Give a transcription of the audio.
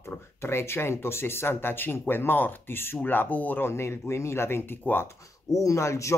365 morti sul lavoro nel 2024, uno al giorno.